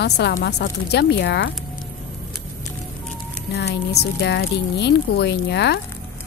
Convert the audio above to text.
Selama 1 jam ya. Nah, ini sudah dingin kuenya.